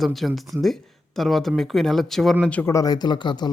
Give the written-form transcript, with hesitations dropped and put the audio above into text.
చెందుతుంది. తర్వాత మీకు ఈ నెల చివరి నుంచి కూడా రైతుల ఖాతాలో.